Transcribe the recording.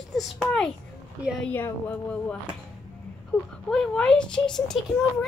The spy. Yeah, what? Why is Jason taking over?